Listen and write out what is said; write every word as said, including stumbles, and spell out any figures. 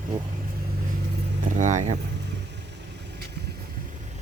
โอ้ อันตรายครับ